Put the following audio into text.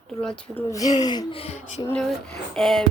Dur lan, şimdi.